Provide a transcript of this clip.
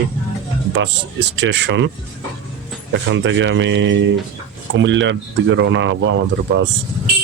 Bus station. এখান থেকে আমি কুমিল্লার দিকে রওনা হব। আমাদের বাস।